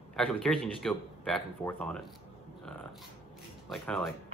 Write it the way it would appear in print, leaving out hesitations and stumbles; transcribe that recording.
Actually, with carrots, you can just go back and forth on it. Like kind of like.